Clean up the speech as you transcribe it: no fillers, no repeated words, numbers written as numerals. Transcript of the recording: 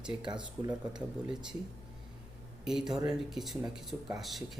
যে কাজগুলোর কথা বলেছি, এই ধরনের কিছু না কিছু কাজ শিখে।